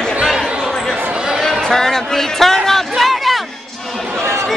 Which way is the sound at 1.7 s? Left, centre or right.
Centre.